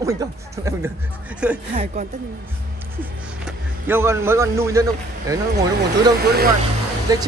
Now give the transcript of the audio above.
Bình thường, bình thường. Hai con tất nhiên. Nhưng con mấy con nuôi nó ngồi từ đâu xuống ngoan. Dây.